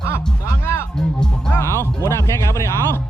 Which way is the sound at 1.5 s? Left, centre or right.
Left.